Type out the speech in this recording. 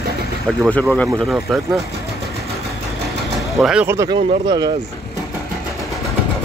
حاج بشير الواجهة المشرفة بتاعتنا. والحقيقة الخردة كام النهارده يا غاز؟